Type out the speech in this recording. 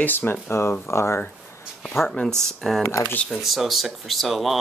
Basement of our apartments, and I've just been so sick for so long.